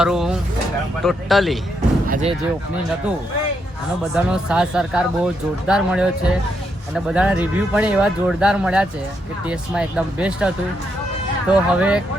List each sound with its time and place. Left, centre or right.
0.0 s speech: centre
2.0 s speech: right
4.1 s speech: centre